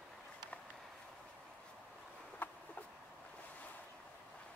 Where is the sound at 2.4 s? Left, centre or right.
Left.